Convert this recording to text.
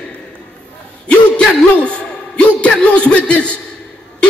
You get lost. You get lost with this.